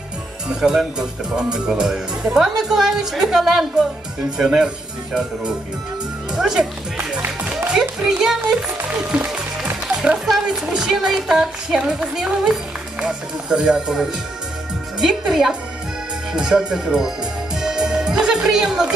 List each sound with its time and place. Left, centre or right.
0.4 s speech: centre
9.0 s music: centre
10.2 s a woman's voice: centre
17.5 s music: centre